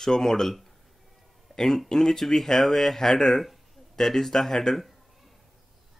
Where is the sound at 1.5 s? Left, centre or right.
Centre.